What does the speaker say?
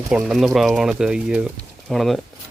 കൊണ്ടുവന്ന പ്രാവാണിത് ഈ കാണുന്ന.